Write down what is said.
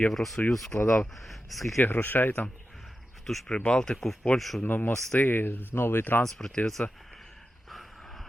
Євросоюз вкладав скільки грошей там в ту ж Прибалтику, в Польщу, в мости, в новий транспорт. І оце.